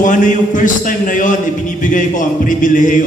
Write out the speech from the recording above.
Ano yung first time na yon, ibinibigay ko ang pribilehiyo.